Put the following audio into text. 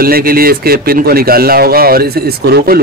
खोलने के लिए इसके पिन को निकालना होगा और इस स्क्रू को।